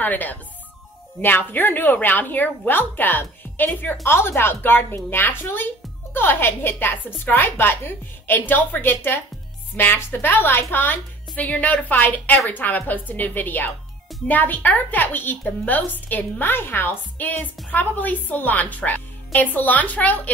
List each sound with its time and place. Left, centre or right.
0.0 s a woman's voice: left
4.0 s a woman's voice: left